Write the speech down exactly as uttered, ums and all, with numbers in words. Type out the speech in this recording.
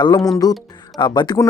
కళ్ళ ముందు ఆ బతికున్న.